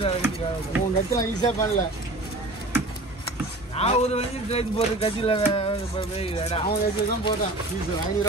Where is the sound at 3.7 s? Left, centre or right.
Centre.